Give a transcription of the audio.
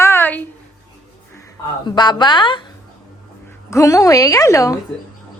বাবা ঘুমো হয়ে গেল?